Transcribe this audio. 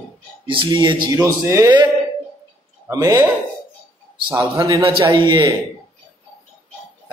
इसलिए जीरो से हमें सावधान रहना चाहिए।